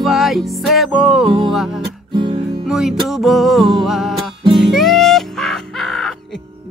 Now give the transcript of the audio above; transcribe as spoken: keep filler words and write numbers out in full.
Vai ser boa, muito boa.